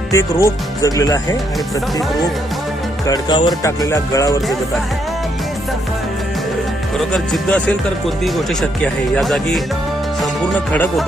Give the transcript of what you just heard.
प्रत्येक रोप जगलेला आहे आणि प्रत्येक रोप खडकावर टाकलेल्या गळावर जगत आहे. खरोखर जिद्द असेल तर कोणतीही गोष्ट शक्य आहे. या जागी संपूर्ण खडक होता.